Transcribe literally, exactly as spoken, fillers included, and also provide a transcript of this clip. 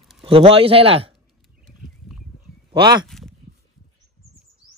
พ่ออยู่ไสล่ะ พ่อ